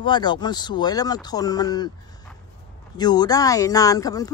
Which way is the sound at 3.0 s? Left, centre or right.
Centre.